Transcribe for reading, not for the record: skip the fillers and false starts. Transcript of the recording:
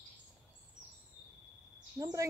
Dan breng